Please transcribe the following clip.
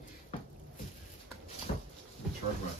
Charge my.